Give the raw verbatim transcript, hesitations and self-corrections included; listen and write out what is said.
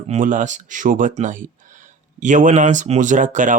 मुलास शोभत नाही. यवनांस मुजरा करावा.